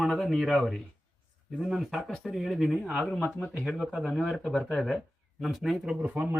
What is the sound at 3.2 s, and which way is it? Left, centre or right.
Speech, centre.